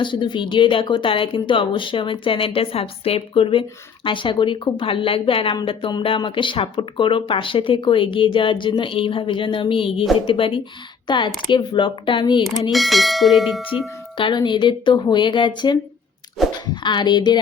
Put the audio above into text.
শুধু ভিডিও দেখো, তারা কিন্তু অবশ্যই আমার চ্যানেলটা সাবস্ক্রাইব করবে। আশা করি খুব ভালো লাগবে। আর তোমরা আমাকে সাপোর্ট করো, পাশে থেকেও এগিয়ে যাওয়ার জন্য, এইভাবে যেন আমি এগিয়ে যেতে পারি। তো আজকে ভ্লগটা আমি এখানেই শেষ করে দিচ্ছি, কারণ এদের তো হয়ে গেছে আর এদের।